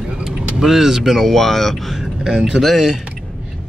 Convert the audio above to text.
But it has been a while, and today